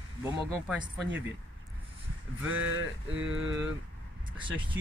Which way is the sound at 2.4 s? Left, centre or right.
Right.